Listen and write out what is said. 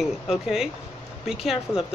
Okay? Be careful of